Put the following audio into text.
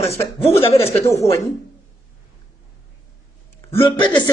Respecte. Vous, vous avez respecté Houphouët-Boigny? Le PDC.